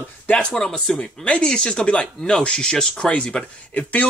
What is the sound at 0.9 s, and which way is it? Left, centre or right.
Speech, left.